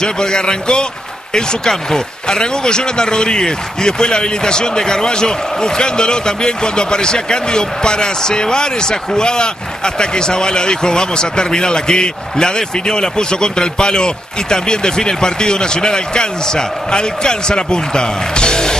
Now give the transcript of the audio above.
Porque arrancó en su campo, arrancó con Jonathan Rodríguez y después la habilitación de Carballo, buscándolo también cuando aparecía Cándido para cebar esa jugada hasta que Zavala dijo vamos a terminarla aquí, la definió, la puso contra el palo y también define el partido. Nacional alcanza la punta.